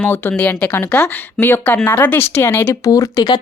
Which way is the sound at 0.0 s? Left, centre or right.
Left.